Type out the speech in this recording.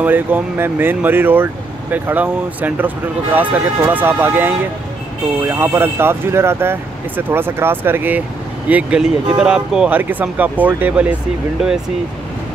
अस्सलाम, मैं मेन मरी रोड पे खड़ा हूँ। सेंटर हॉस्पिटल को क्रॉस करके थोड़ा सा आप आगे आएंगे तो यहाँ पर अल्ताफ़ ज्वेलर आता है। इससे थोड़ा सा क्रॉस करके ये एक गली है जिधर आपको हर किस्म का portable AC, window AC,